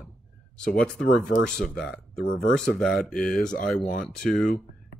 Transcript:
So what's the reverse of that? The reverse of that is I want to